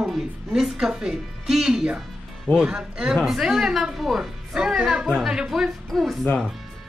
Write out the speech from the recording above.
Nescafe, Telia. Вот. We have everything. Целый набор на любой вкус. Да.